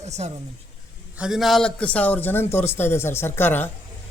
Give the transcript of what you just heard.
Sir, ಒಂದು ನಿಮಿಷ. 14,000 ಜನನ ತೋರಿಸ್ತಾ ಇದೆ ಸರ್ ಸರ್ಕಾರ.